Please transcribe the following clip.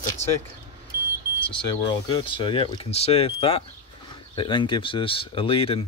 A tick to say we're all good. So yeah, we can save that. It then gives us a leading